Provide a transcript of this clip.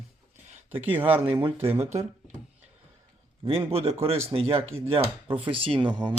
Такий гарний мультиметр. Він буде корисний як і для професійного.